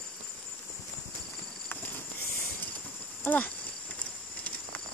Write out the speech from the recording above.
Ala.